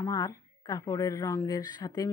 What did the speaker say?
আমার কাপড়ের রঙের সাথে।